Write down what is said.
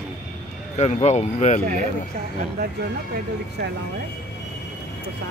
Kan va awm vel leh ang a.